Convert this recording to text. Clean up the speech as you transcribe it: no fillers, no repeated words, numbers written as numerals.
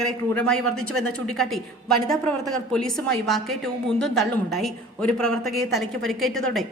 ക്രൂരമായി മർദ്ദിച്ചുവെന്ന് ചൂണ്ടിക്കാട്ടി വനിതാ പ്രവർത്തകർ പോലീസുമായി വാക്കേറ്റവും ഉന്തും തള്ളുമുണ്ടായി. ഒരു പ്രവർത്തകയെ തലയ്ക്ക് പരിക്കേറ്റതോടെ.